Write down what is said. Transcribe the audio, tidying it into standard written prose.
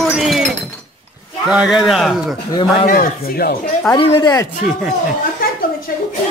Ciao Gaetano, ci vediamo alla prossima, ciao. Arrivederci. Attento che c'è tutti.